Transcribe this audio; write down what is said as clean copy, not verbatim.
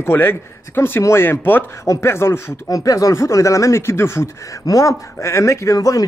Collègue, c'est comme si moi et un pote, on perce dans le foot. On perce dans le foot, on est dans la même équipe de foot. Moi, un mec qui vient me voir, il me